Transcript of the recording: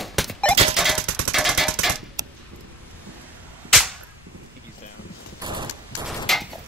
I think he's down.